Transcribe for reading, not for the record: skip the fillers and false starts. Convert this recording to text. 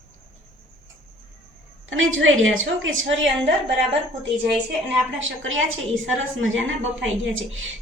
તમે જોઈ રહ્યા છો કે છરી અંદર બરાબર ખૂતી જાય છે અને આપણા શકરિયા છે એ સરસ મજાના બફાઈ ગયા છે.